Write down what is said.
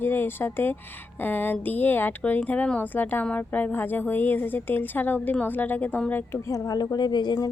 জিরা এর সাথে দিয়ে অ্যাড করে নিতে হবে। মশলাটা আমার প্রায় ভাজা হয়েই এসেছে। তেল ছাড়া অবধি মশলাটাকে তোমরা একটু ভালো করে ভেজে নেবে।